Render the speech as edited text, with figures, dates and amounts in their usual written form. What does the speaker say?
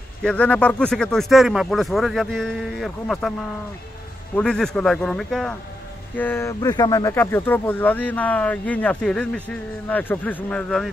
Και δεν επαρκούσε και το υστέρημα πολλές φορές, γιατί ερχόμασταν πολύ δύσκολα οικονομικά και βρίσκαμε με κάποιο τρόπο δηλαδή να γίνει αυτή η ρύθμιση, να εξοπλίσουμε δηλαδή.